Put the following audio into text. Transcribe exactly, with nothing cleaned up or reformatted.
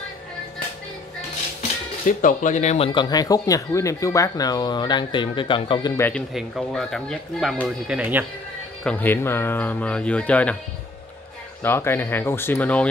Tiếp tục lên cho anh em mình còn hai khúc nha. Quý anh em chú bác nào đang tìm cái cần câu trên bè trên thuyền câu cảm giác cứng ba mươi thì cái này nha. Cần hiện mà mà vừa chơi nè. Đó, cây này hàng con Shimano nha.